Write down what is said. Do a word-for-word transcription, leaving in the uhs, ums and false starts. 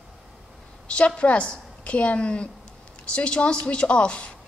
Short press can switch on, switch off.